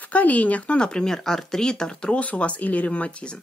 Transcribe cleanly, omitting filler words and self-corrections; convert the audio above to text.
В коленях, ну, например, артрит, артроз у вас или ревматизм.